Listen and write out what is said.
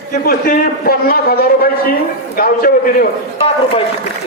ती कुस्ती 50,000 रुपयाची गावच्या वतीने होती. लाख रुपयाची कुस्ती.